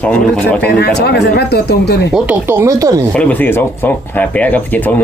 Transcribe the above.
21 852 ก็แสดงว่าตัวตรงตัวนี้ โอ้ ตรงๆ เลยตัวนี้ เขาเลยไปซื้อ 258 กับ 721